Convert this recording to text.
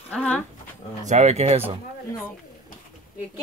Ajá. ¿Sabe qué es eso? No.